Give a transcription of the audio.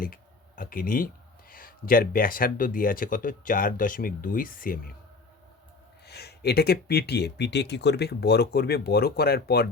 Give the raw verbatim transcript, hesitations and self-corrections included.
আঁকিনি, যার ব্যাসার্ধ দিয়ে আছে কত? চার দশমিক দুই সেমি। এটাকে পিটিয়ে পিটিয়ে কী করবে? বড় করবে। বড় করার পর।